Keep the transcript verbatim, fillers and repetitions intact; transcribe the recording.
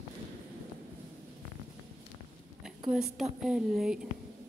E questa è lei.